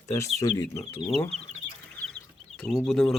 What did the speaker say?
Теж солідно. Тому будемо.